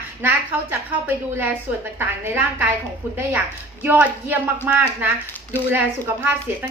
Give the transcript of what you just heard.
นะเขาจะเข้าไปดูแลส่วนต่างๆ ในร่างกายของคุณได้อย่างยอดเยี่ยมมากๆนะ ดูแลสุขภาพเสียตั้ง